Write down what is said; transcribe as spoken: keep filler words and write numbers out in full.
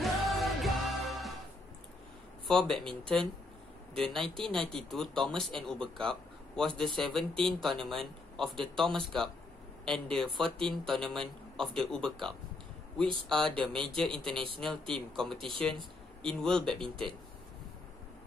For badminton, the nineteen ninety-two Thomas and Uber Cup was the seventeenth tournament of the Thomas Cup and the fourteenth tournament of the Uber Cup, which are the major international team competitions in world badminton.